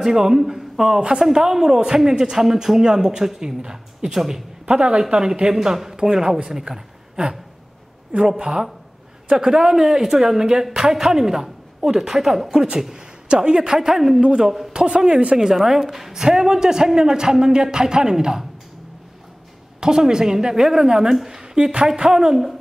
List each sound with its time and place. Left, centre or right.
0.0 s a man's voice: centre
4.6 s speech: right
5.5 s a woman's voice: centre
8.4 s a woman's voice: right
12.9 s speech: right
15.3 s a woman's voice: centre
16.1 s speech: right
19.8 s speech: right
21.6 s speech: right
22.1 s a woman's voice: centre